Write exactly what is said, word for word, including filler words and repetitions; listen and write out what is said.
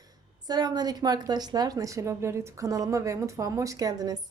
Selamünaleyküm arkadaşlar. Neşeli Hobiler YouTube kanalıma ve mutfağıma hoş geldiniz.